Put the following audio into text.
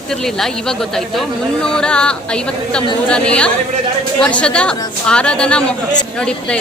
ಗೊತ್ತಿರಲಿಲ್ಲ, ಇವಾಗ ಗೊತ್ತಾಯ್ತು. 353ನೇಯ ವರ್ಷದ ಆರಾಧನಾ ಮಹೋತ್ಸವ ನೋಡಿ.